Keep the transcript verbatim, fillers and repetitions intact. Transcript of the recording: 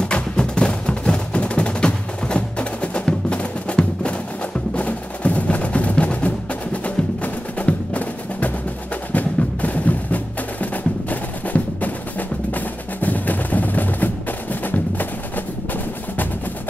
(no speech)